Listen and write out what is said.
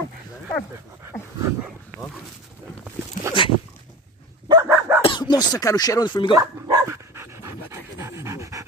Nossa, cara, o cheirão de formigão.